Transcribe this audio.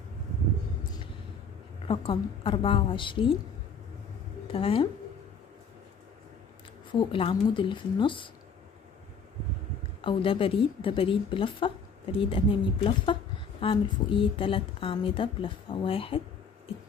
رقم 24. تمام، فوق العمود اللي في النص، أو ده بريد، ده بريد بلفة، بريد امامي بلفة، هعمل فوقيه 3 أعمدة بلفة، 1.